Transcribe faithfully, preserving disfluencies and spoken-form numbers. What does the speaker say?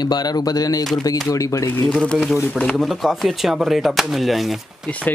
बारह रुपये दर्जन, एक रुपये की जोड़ी पड़ेगी। एक रुपये की जोड़ी पड़ेगी। तो मतलब काफ़ी अच्छे यहाँ पर रेट आपको मिल जाएंगे। इस।